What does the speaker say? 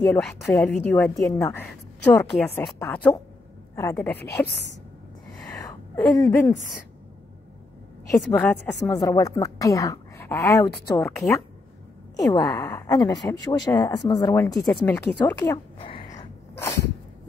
ديالو حط فيها الفيديوهات ديالنا، تركيا صيفطاتو، راه دابا في الحبس. البنت حيت بغات أسماء زروال تنقيها عاود تركيا. ايوا أنا ما فهمتش واش أسماء زروال انت تتملكي تركيا.